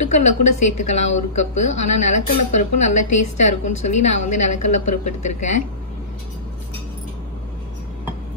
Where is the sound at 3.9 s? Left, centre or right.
Left.